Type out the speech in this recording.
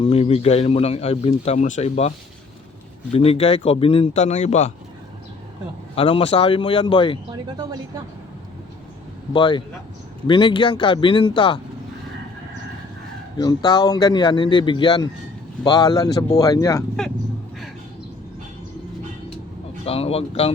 Mimigay mo ng ay binta mo na sa iba. Binigay ko, bininta ng iba. Anong masabi mo yan, boy? Balik ko to, maliit na. Boy, binigyan ka, bininta. Yung taong ganyan, hindi bigyan. Bahala na sa buhay niya. Huwag kang